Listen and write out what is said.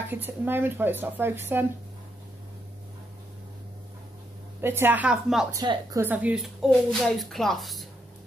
At the moment, but it's not focusing. But I have mopped it because I've used all those cloths.